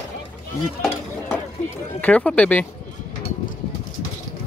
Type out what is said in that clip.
Careful, baby.